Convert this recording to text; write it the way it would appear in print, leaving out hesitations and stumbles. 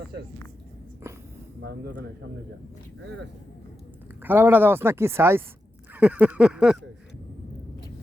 খারাপ এটা দেওয়াস না কি সাইজ।